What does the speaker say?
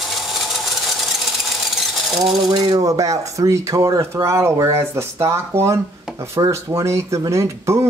All the way to about 3/4 throttle, whereas the stock one, the first 1/8 of an inch, boom.